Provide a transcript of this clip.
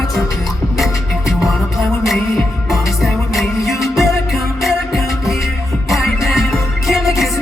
If you wanna play with me, wanna stay with me, you better come here right now. Can I get some?